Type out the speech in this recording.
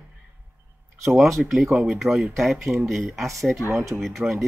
So once you click on withdraw, you type in the asset you want to withdraw. In this